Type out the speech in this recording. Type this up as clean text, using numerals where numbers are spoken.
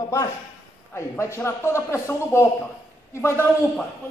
Abaixo, aí vai tirar toda a pressão do golpe, ó, e vai dar upa.